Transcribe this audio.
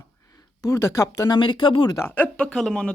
Burada Kaptan Amerika burada. Öp bakalım onu.